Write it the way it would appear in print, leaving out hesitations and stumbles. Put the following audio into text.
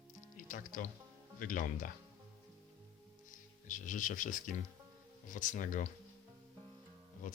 I tak to wygląda. Także życzę wszystkim owocnego.